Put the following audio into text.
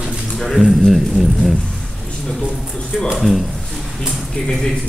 見られるんですけど、維新の党としては、経験税率。